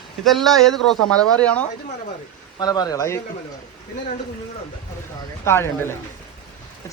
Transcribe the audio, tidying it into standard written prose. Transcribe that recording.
ഇതെല്ലാം ഏത് ക്രോസാ? മലബാറിയാണോ? ഇത് മലബാറി. മലബാറികളാ. ഇതെല്ലാം മലബാറി. പിന്നെ രണ്ട് കുഞ്ഞുങ്ങളുണ്ട്, അത് താഴെ. താഴെ ഉണ്ടല്ലേ?